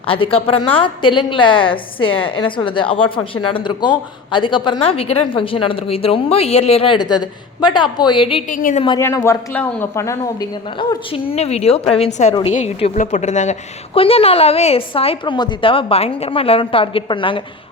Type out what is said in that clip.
அதுக்கப்புறம் தான் தெலுங்கில் என்ன சொல்கிறது, அவார்ட் ஃபங்க்ஷன் நடந்திருக்கும். அதுக்கப்புறம் தான் விகடன் ஃபங்க்ஷன் நடந்திருக்கும். இது ரொம்ப இயர்லியராக எடுத்தது. பட் அப்போது எடிட்டிங் இந்த மாதிரியான ஒர்க்லாம் அவங்க பண்ணணும் அப்படிங்கிறதுனால ஒரு சின்ன வீடியோ பிரவீன் சாருடைய யூடியூப்பில் போட்டிருந்தாங்க. கொஞ்ச நாளாகவே சாய் பிரமோதிதாவை பயங்கரமாக எல்லோரும் டார்கெட் பண்ணாங்க.